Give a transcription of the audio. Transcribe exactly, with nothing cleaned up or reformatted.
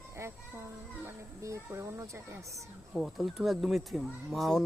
এখন মানে বিয়ে করে অন্য জায়গায় আসছি। ও, তাহলে তুমি একদম এতিম, মা।